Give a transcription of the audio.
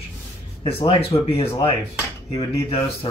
His legs would be his life. He would need those to